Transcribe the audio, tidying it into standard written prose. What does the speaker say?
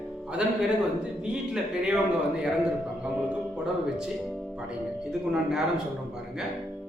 அதன் பிறகு வந்து வீட்டில் பெரியவங்க வந்து இறந்துருப்பாங்க, அவங்களுக்கு புடவை வச்சு படைங்க. இதுக்கு நான் நேரம் சொல்கிறேன் பாருங்கள்.